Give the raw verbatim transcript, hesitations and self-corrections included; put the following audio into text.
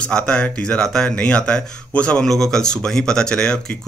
आता है, टीजर आता है, नहीं आता है, वो सब हम लोगों को कल सुबह ही पता चलेगा कि।